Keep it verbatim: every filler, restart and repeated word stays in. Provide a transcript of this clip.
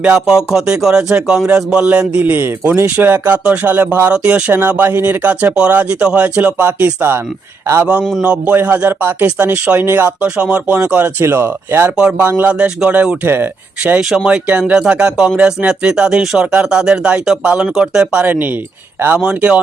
ব্যাপক ক্ষতি করেছে কংগ্রেস, বললেন দিলীপ। উনিশশো একাত্তর সালে ভারতীয় সেনাবাহিনীর কাছে পরাজিত হয়েছিল পাকিস্তান এবং নব্বই হাজার পাকিস্তানি সৈনিক আত্মসমর্পণ করেছিল। এরপর বাংলাদেশ গড়ে ওঠে। সেই সময় কেন্দ্রে থাকা কংগ্রেস নেতৃত্বাধীন সরকার তাদের দায়িত্ব পালন করতে পারেনি, এমনকি।